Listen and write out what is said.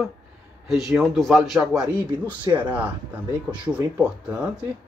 Região do Vale do Jaguaribe, no Ceará, também com chuva importante.